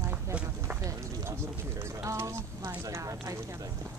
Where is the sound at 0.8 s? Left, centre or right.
Right.